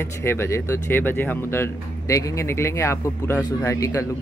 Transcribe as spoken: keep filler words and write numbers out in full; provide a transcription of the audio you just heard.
छः बजे, तो छः बजे हम उधर देखेंगे, निकलेंगे, आपको पूरा सोसाइटी का लुक।